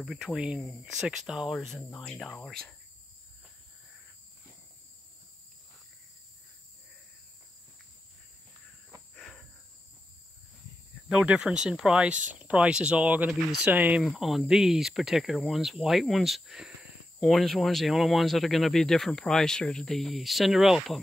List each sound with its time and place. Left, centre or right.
0.0 s speech: centre
9.1 s insect: centre
11.1 s speech: centre
14.0 s speech: centre